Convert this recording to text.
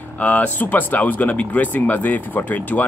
Superstar who's gonna be gracing mazee FIFA 21.